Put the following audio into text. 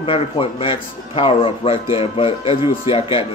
Magic Point max power up right there, but as you will see, I've gotten